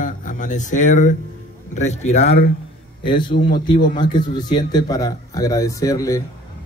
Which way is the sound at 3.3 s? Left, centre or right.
Left.